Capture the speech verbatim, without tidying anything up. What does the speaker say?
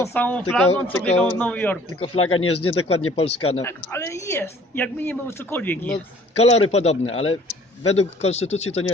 Tylko- Samą flagą, co tylko- biegał w Nowym Jorku. Tylko flaga nie jest niedokładnie polska. No. Tak, ale jest. Jakby nie było, cokolwiek No, jest. Kolory podobne, ale według konstytucji to nie.